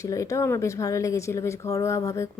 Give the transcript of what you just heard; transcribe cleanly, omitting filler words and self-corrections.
এটাও আমার বেশ ভালো লেগেছিলো, বেশ ঘরোয়াভাবে।